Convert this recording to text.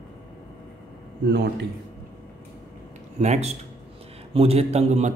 Naughty. Next, मुझे तंग मत।